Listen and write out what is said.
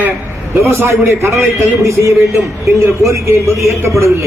விவசாயிகளுடைய கடனை தள்ளுபடி செய்ய வேண்டும் என்கிற கோரிக்கை என்பது ஏற்கப்படவில்லை.